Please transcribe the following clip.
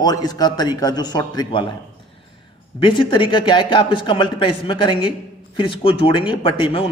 और इसका तरीका जो शॉर्ट ट्रिक वाला है। बेसिक तरीका क्या है कि आप इसका मल्टीप्लाई इसमें करेंगे, फिर इसको जोड़ेंगे, बटे में।